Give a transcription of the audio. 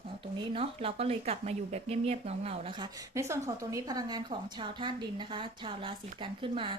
ของตรงนี้เนาะเราก็เลยกลับมาอยู่แบบเงียบๆเหงาๆนะคะ ในส่วนของตรงนี้พลังงานของชาวธาตุดินนะคะ ชาวราศีกันขึ้นมา